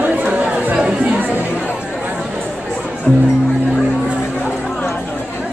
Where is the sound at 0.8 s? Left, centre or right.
Centre.